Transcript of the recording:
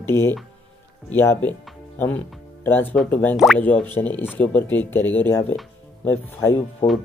है। यहाँ पे हम transfer to bank वाला जो ऑप्शन है इसके ऊपर क्लिक करेंगे और यहाँ पे मैं 540।